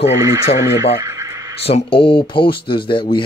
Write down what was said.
Calling me, telling me about some old posters that we